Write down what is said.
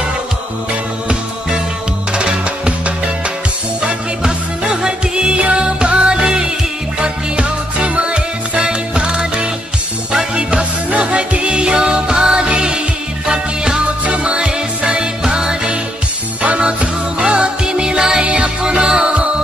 पर्खी बस्नु है दियो बाली, फर्की आउँछु म यसै पालि। पर्खी बस्नु है दियो बाली, फर्की आउँछु म यसै पालि। बनाउँछु म तिमीलाई आफ्नो।